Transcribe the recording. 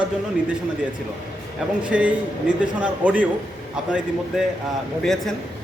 জন্য নির্দেশনা দিয়েছিল এবং সেই নির্দেশনার অডিও আপনারা ইতিমধ্যে পেয়েছেন।